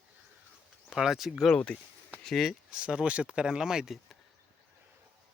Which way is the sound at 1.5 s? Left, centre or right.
Centre.